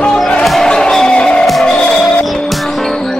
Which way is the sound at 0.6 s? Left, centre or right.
Centre.